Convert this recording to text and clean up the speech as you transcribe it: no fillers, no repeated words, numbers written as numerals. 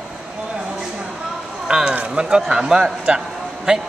มันก็ถามว่าจะให้